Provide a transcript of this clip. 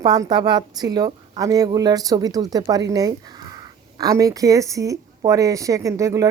পান্তা ভাত ছিল, আমি এগুলোর ছবি তুলতে পারি নাই, আমি খেয়েছি পরে এসে, কিন্তু এগুলোর।